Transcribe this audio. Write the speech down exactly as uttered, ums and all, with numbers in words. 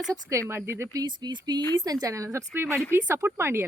Subscribe ಮಾಡದಿದ್ರೆ please please please ನನ್ನ ಚಾನಲ್ನ ಸಬ್ಸ್ಕ್ರೈಬ್ ಮಾಡಿ, ಪ್ಲೀಸ್ ಸಪೋರ್ಟ್ ಮಾಡಿ.